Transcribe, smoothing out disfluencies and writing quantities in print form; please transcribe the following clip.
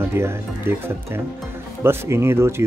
दिया है, आप देख सकते हैं। बस इन्हीं दो चीज़।